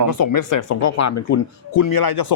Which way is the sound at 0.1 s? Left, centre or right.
Left.